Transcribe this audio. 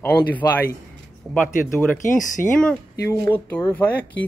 Onde vai o batedor aqui em cima e o motor vai aqui,